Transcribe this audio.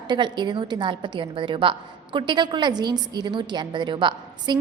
ഷർട്ടുകൾ 249 രൂപ. കുട്ടികൾക്കുള്ള ജീൻസ് 250 രൂപ.